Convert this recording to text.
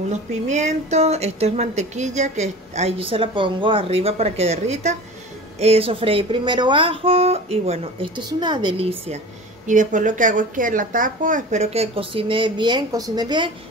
Unos pimientos, esto es mantequilla que ahí yo se la pongo arriba para que derrita. Sofreí primero ajo y bueno, esto es una delicia. Y después lo que hago es que la tapo, espero que cocine bien, cocine bien.